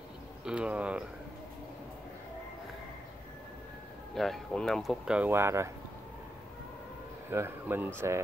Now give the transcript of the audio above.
Rồi, cũng 5 phút trôi qua rồi. Rồi, mình sẽ.